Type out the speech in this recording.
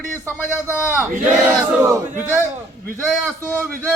समाजाचा विजय असो, विजय, विजय असो, विजय.